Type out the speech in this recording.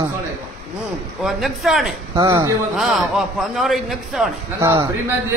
वो नुकसान है। हाँ। हाँ, वो फोनों रो नुकसान है। हाँ। फ्री में।